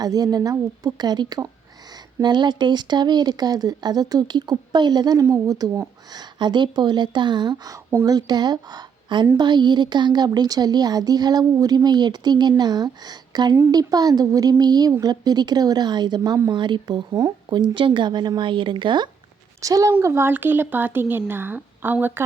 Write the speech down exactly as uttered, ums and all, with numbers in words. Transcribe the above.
அது என்னென்னா உப்பு கரிக்கும், நல்லா டேஸ்ட்டாகவே இருக்காது. அதை தூக்கி குப்பையில் தான் நம்ம ஊற்றுவோம். அதே போல் தான் உங்கள்கிட்ட அன்பாக இருக்காங்க அப்படின்னு சொல்லி அதிகளவு உரிமை எடுத்தீங்கன்னா கண்டிப்பாக அந்த உரிமையே உங்களை பிரிக்கிற ஒரு ஆயுதமாக மாறி போகும். கொஞ்சம் கவனமாக இருங்க. சிலவங்க வாழ்க்கையில் பார்த்தீங்கன்னா அவங்க.